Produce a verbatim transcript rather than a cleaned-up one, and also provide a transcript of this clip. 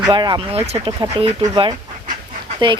আমিও ছোটোখাটো ইউটিউবার। তো।